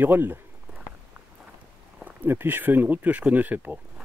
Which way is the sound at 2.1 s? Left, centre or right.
Right.